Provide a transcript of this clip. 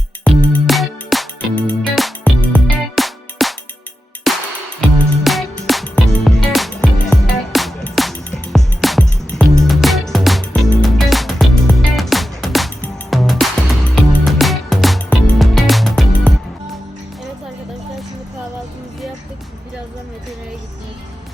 Evet arkadaşlar, şimdi kahvaltımızı yaptık. Birazdan veterinere gitmek.